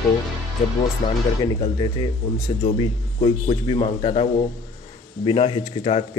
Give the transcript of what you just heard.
को जब वो स्नान करके निकलते थे, उनसे जो भी कोई कुछ भी मांगता था वो बिना हिचकिचाहट के।